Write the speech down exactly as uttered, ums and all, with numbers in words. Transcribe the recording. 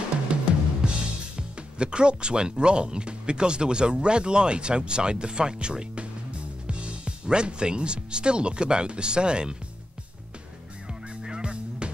The crooks went wrong because there was a red light outside the factory. Red things still look about the same.